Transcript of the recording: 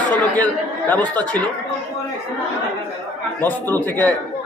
লোকের ব্যবস্থা ছিল, বস্ত্র থেকে।